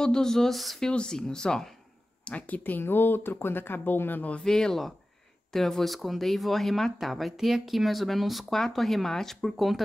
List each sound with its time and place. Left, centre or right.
0.0 s speech: centre
0.8 s speech: centre
2.2 s speech: left
4.3 s speech: centre